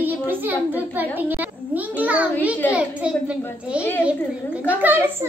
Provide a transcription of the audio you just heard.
எப்படி செஞ்சு பார்த்தீங்க? நீங்களும் வீட்டில் ட்ரை பண்ணிட்டு எப்படி இருக்குன்னு.